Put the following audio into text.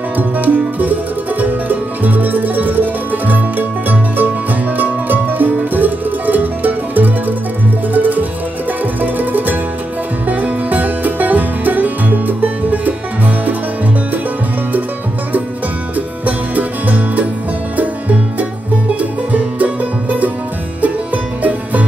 (no speech)